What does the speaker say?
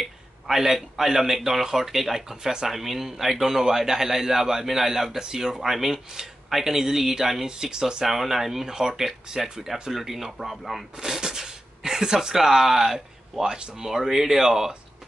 I love McDonald's hot cake. I confess, I mean, I don't know why the hell I love, I mean, I love the syrup. I mean, I can easily eat, I mean, 6 or 7, I mean, hot cake set with absolutely no problem. Subscribe, watch some more videos.